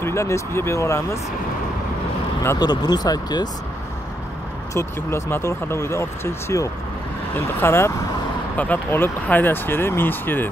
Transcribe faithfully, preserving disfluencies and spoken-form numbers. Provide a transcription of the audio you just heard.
Turinglar, nechi pulga berib yuboramiz. Motori bir sakkiz. Cho'tki, xullas motor ходовойda ortiqcha ishi yo'q. Endi qarab, faqat olib haydash kerak, minish kerak.